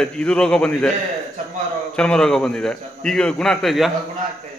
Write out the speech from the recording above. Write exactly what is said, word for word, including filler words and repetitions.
ಇದು ರೋಗ ಬಂದಿದೆ, ಚರ್ಮ ರೋಗ. ಚರ್ಮ ರೋಗ ಬಂದಿದೆ. ಈಗ ಗುಣ ಆಗ್ತಾ ಇದೆಯಾ? ಗುಣ ಆಗ್ತಾ ಇದೆ.